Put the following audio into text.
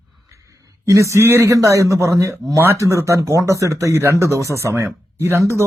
ഇനി സ്വീകരിക്കണ്ട എന്ന് പറഞ്ഞ് മാറ്റി നിർത്താൻ കോൺഗ്രസ് എടുത്ത ഈ 2 ദിവസം സമയം, ഈ 2